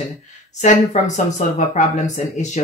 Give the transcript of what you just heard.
Send from some sort of a problems and issues.